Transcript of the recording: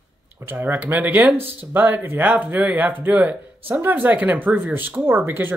which I recommend against, but if you have to do it, you have to do it. Sometimes that can improve your score because you're